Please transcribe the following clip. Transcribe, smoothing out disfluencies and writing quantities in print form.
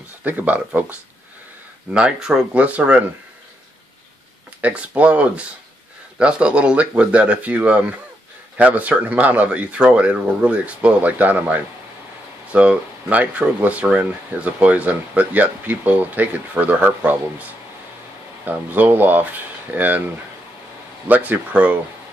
Think about it, folks. Nitroglycerin explodes. That's that little liquid that if you have a certain amount of it, you throw it, it will really explode like dynamite. So nitroglycerin is a poison, but yet people take it for their heart problems. Zoloft and Lexapro.